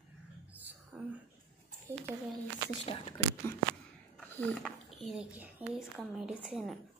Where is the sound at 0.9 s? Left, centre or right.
Centre.